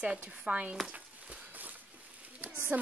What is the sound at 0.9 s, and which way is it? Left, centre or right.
Walk, right.